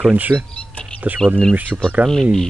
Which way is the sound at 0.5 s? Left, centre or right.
Left.